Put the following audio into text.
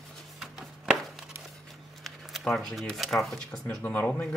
Также есть карточка с международной.